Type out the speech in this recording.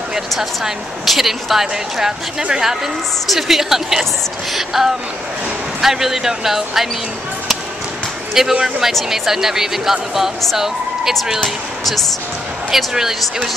We had a tough time getting by their trap. That never happens, to be honest. I really don't know. I mean, if it weren't for my teammates, I'd never even gotten the ball. So it was.